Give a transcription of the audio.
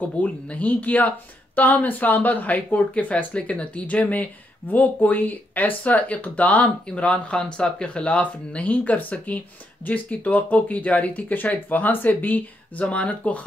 कबूल नहीं किया। ताहम इस्लामाबाद हाई कोर्ट के फ़ैसले के नतीजे में वो कोई ऐसा इक़दाम इमरान खान साहब के ख़िलाफ़ नहीं कर सकी जिसकी तवक्को की जा रही थी कि शायद वहाँ से भी ज़मानत को।